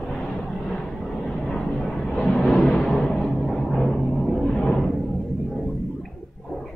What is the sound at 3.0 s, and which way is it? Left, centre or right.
Music, centre.